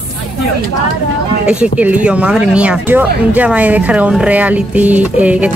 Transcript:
Es que qué lío, madre mía. Yo ya me he descargado un reality que